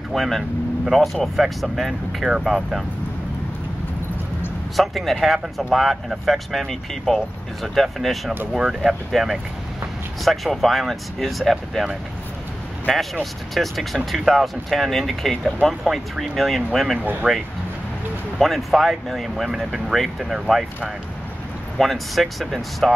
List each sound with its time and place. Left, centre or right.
0.1 s speech: centre
4.7 s speech: centre
12.9 s speech: centre
17.2 s speech: centre
18.4 s speech: centre
21.7 s speech: centre